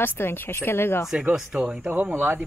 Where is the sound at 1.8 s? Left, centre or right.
Right.